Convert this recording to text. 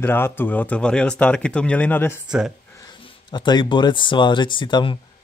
Drátu, jo, to Varial Starky to měli na desce. A tady borec svářeč si tam.